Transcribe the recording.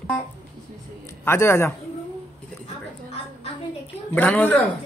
आजा आजा। बिठाना।